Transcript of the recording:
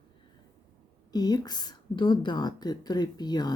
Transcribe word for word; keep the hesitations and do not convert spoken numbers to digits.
Х додати три п'ятих.